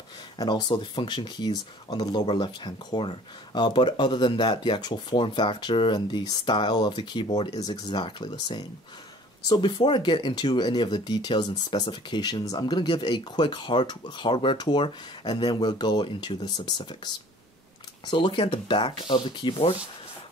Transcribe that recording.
and also the function keys on the lower left-hand corner. But other than that, the actual form factor and the style of the keyboard is exactly the same. So before I get into any of the details and specifications, I'm going to give a quick hardware tour, and then we'll go into the specifics. So looking at the back of the keyboard,